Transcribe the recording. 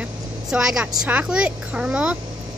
So I got chocolate, caramel,